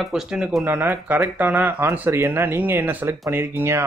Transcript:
கொஸ்டினுக்கு உண்டான கரெக்டான ஆன்சர் என்ன, நீங்கள் என்ன செலக்ட் பண்ணியிருக்கீங்க.